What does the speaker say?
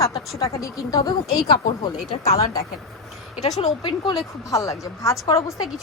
700-800 টাকা দিয়ে কিনতে হবে। এবং এই কাপড় হলে এটার কালার দেখেন, এটা আসলে ওপেন করলে খুব ভালো লাগছে, ভাঁজ করা অবস্থায় কিছু।